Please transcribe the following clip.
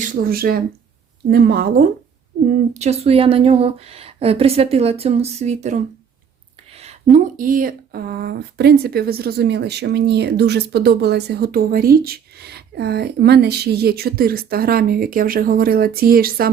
Вийшло вже немало часу я на нього присвятила цьому світеру. Ну і, в принципі, ви зрозуміли, що мені дуже сподобалася готова річ. У мене ще є 400 грамів, як я вже говорила, цієї ж самої.